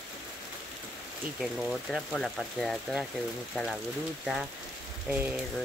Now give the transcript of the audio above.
Y tengo otra por la parte de atrás, que es donde está la gruta, donde